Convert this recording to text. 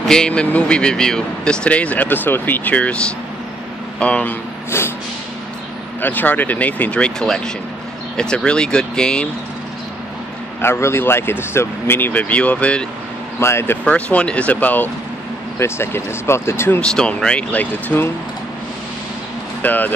Game and movie review. Today's episode features Uncharted the Nathan Drake Collection. It's a really good game. I really like it. This is a mini review of it. The first one is about, wait a second, it's about the tombstone, right? Like the tomb, the